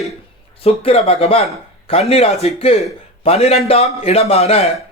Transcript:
சுக்கிர பகவான் கன்னிராசிக்கு 12ஆம் இடமான